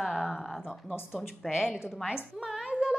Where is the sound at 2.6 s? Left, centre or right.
Centre.